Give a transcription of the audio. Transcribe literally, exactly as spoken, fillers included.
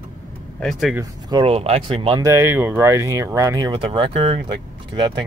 I used to go to, actually Monday, we were riding here, around here with the wrecker, like that thing.